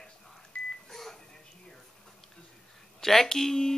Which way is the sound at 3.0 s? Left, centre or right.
Centre.